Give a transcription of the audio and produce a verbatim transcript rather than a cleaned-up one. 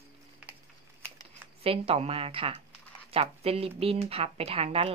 เส้นต่อมาค่ะ จับเส้นริบบิ้นพับไปทางด้าน